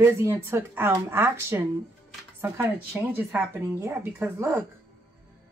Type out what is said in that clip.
Busy and took action. Some kind of change is happening. Yeah, because look.